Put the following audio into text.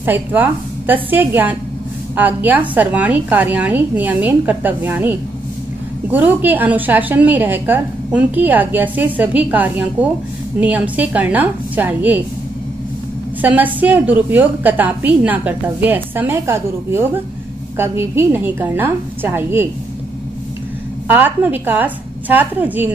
स्थित्वा तस्य ज्ञान आज्ञा सर्वाणि कार्याणि नियमेन कर्तव्यानि। गुरु के अनुशासन में रहकर उनकी आज्ञा से सभी कार्यों को नियम से करना चाहिए। समस्य दुरुपयोग कदापि न कर्तव्य। समय का दुरुपयोग कभी भी नहीं करना चाहिए। आत्मविकास छात्र जीवन।